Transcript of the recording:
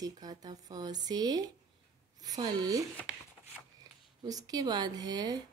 सीखा था, फ से फल। उसके बाद है।